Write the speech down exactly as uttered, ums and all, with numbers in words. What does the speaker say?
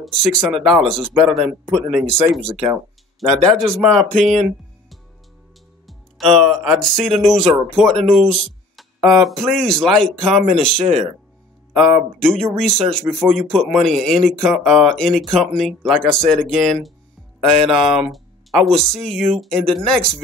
six hundred dollars. It's better than putting it in your savings account. Now, that's just my opinion. Uh, I see the news or report the news. Uh, please like, comment, and share. Uh, do your research before you put money in any com- uh, any company. Like I said again, and, um, I will see you in the next video.